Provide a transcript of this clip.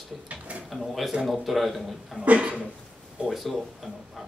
して、OS が乗っ取られてもその OS を。